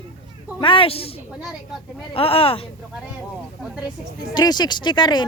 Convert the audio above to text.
Mars. Kunyari, ikaw, Ate Mary, Oo. Miyembro ka rin. O 360 360 ka rin.